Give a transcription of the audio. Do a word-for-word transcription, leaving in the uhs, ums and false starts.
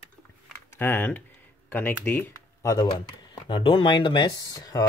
and connect the other one. Now don't mind the mess. Uh,